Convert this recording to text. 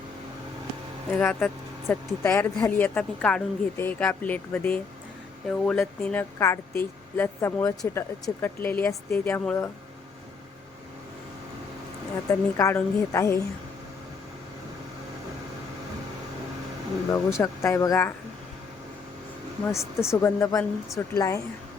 बघा, आता चटणी तयार झाली. आता मी काढून घेते एका प्लेटमध्ये. ओलतणीनं काढते, लस्सामुळं चिकटलेली असते त्यामुळं. आता मी काढून घेत आहे. बघू शकताय बघा, मस्त सुगंध पण सुटलाय.